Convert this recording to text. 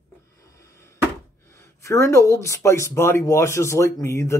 If you're into Old Spice body washes like me, the